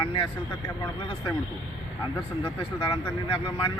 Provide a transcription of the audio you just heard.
मान्य असेल तर त्याप्रमाणे आपल्याला रस्ता मिळतो आणि जर समजा तहसीलदारांचा निर्णय आपल्याला मान्य.